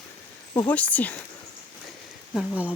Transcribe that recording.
В гості. Нарвала.